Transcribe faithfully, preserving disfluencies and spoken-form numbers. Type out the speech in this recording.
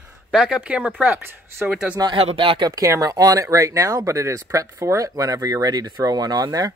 Backup camera prepped. So it does not have a backup camera on it right now, but it is prepped for it whenever you're ready to throw one on there.